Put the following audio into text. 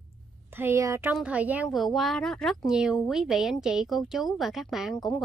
Thì trong thời gian vừa qua đó, rất nhiều quý vị anh chị, cô chú và các bạn cũng